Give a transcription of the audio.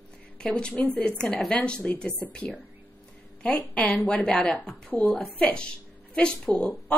Okay, which means that it's going to eventually disappear. Okay, and what about a pool of fish? A fish pool.